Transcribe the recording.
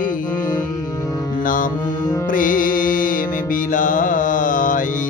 নাম প্রেম বিলাই।